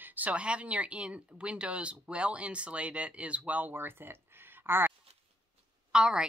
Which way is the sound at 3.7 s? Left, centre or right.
Right.